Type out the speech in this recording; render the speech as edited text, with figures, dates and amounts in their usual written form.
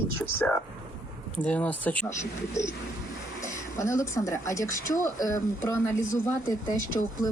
Закінчився 94. Наших людей. Пане Олександре, а якщо проаналізувати те, що впливає